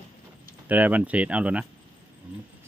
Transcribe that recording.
ແຕ່ມັນເສດເອົາໂລດນະ.